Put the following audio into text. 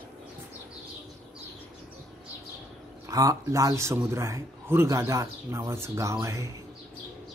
हा लाल समुद्र आहे. हुरगादा नावाचं गाव आहे.